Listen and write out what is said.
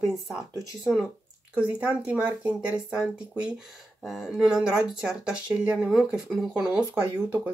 Pensato, ci sono così tanti marchi interessanti qui, non andrò di certo a sceglierne uno che non conosco, aiuto.